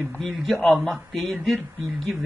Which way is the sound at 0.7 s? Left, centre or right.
Centre.